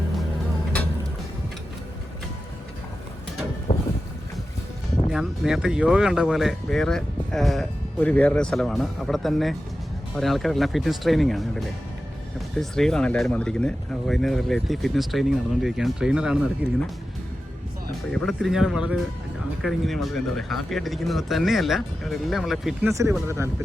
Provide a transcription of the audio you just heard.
ഞാൻ നേരത്തെ യോഗ കണ്ട പോലെ വേറൊരു സ്ഥലമാണ്. അവിടെ തന്നെ ഒരാൾക്കാരെല്ലാം ഫിറ്റ്നസ് ട്രെയിനിങ് ആണ്, കണ്ടില്ലേ? പ്രത്യേകിച്ച് സ്ത്രീകളാണ് എല്ലാവരും വന്നിരിക്കുന്നത്. വൈകുന്നേരം എത്തി ഫിറ്റ്നസ് ട്രെയിനിങ് നടന്നുകൊണ്ടിരിക്കുകയാണ്. ട്രെയിനറാണ് നടക്കിയിരിക്കുന്നത്. അപ്പോൾ എവിടെ തിരിഞ്ഞാലും വളരെ ആൾക്കാരിങ്ങനെ വളരെ എന്താ പറയുക, ഹാപ്പി ആയിട്ടിരിക്കുന്നത് തന്നെയല്ല, അവരെല്ലാം വളരെ ഫിറ്റ്നസ്സിൽ വളരെ താല്പര്യം.